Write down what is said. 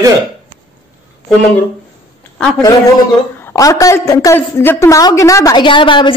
क्या? फोन बंद करो। आप फोन बंद करो। और कल जब तुम आओगे ना 11-12 बजे।